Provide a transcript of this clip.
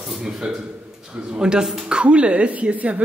Das ist eine fette Tresor. Und das Coole ist, hier ist ja wirklich